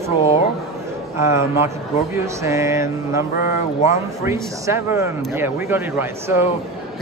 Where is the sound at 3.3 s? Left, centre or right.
Left.